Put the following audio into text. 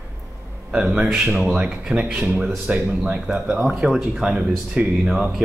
Emotional like connection with a statement like that, but archaeology kind of is too. You know,